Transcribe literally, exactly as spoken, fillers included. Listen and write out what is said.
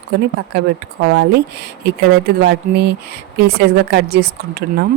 కొని పక్క పెట్టుకోవాలి. ఇక్కడైతే వాటిని పీసెస్గా కట్ చేసుకుంటున్నాం.